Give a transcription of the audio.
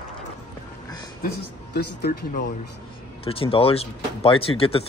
This is $13. $13? Buy two, get the